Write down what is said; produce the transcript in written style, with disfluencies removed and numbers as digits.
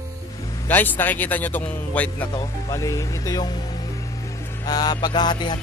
Guys, nakikita nyo tong white na to. Bali, ito yung paghahati-hati.